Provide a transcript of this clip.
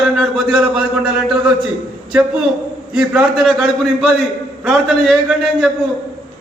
నాడు పొద్దుగాల 11 గంటలకు వచ్చి చెప్పు, ఈ ప్రార్థన కడుపు నింపది, ప్రార్థన చేయకండి అని చెప్పు.